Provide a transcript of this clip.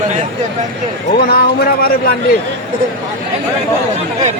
ও না, উমরা পারে প্লান্ডি।